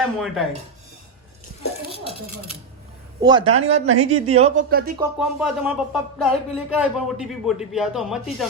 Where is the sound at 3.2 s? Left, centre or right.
Centre.